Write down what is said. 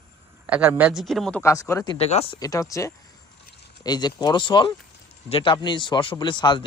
একার ম্যাজিকের মতো কাজ করে তিনটে গাছ। এটা হচ্ছে এই যে করসল, যেটা আপনি সরষে বলে সাজ।